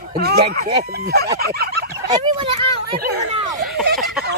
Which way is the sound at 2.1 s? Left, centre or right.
Centre.